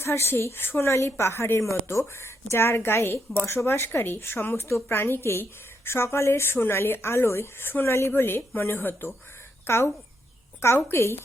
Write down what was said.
সেই সোনালি পাহাড়ের মতো, যার গায়ে বসবাসকারী সমস্ত প্রাণীকেই সকালের সোনালি আলোয় সোনালি বলে মনে হতো। কাউকেই।